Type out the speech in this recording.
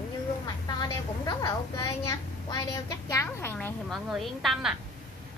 Như gương mặt to đeo cũng rất là ok nha. Quay đeo chắc chắn, hàng này thì mọi người yên tâm ạ.